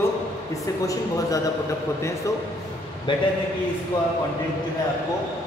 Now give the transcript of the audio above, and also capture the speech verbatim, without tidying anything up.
तो इससे क्वेश्चन बहुत ज़्यादा पुटअप होते हैं। सो बेटर है कि इसका कंटेंट जो है आपको।